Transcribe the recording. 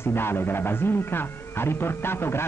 Absidale della basilica ha riportato grande